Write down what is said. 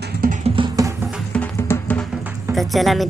तर चला.